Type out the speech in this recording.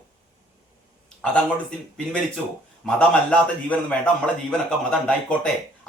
അതങ്ങോട്ട് പിൻവലിച്ചു. മതമല്ലാത്ത ജീവനൊന്നും വേണ്ട, നമ്മളെ ജീവനൊക്കെ മതം ഉണ്ടായിക്കോട്ടെ.